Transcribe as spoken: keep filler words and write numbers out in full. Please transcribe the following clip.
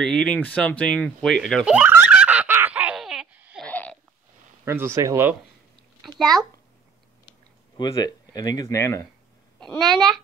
You're eating something. Wait, I got a phone. Renzo, say hello. Hello? Who is it? I think it's Nana. Nana.